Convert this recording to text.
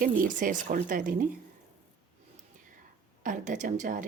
ನೀರು ಸೇರಿಸ್ಕೊಳ್ತಾ ಇದ್ದೀನಿ. ಅರ್ಧ ಚಮಚ.